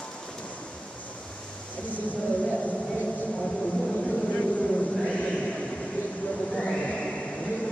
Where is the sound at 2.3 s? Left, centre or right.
Left.